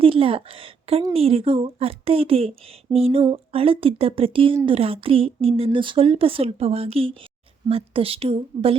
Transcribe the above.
ಇಲ್ಲ, ಕಣ್ಣೀರಿಗೂ ಅರ್ಥ ಇದೆ. ನೀನು ಅಳುತ್ತಿದ್ದ ಪ್ರತಿಯೊಂದು ರಾತ್ರಿ ನಿನ್ನನ್ನು ಸ್ವಲ್ಪ ಸ್ವಲ್ಪವಾಗಿ ಮತ್ತಷ್ಟು.